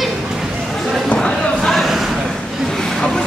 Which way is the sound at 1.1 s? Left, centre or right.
Centre.